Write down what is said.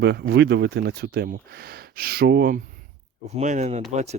Видавити на цю тему, що в мене на 20.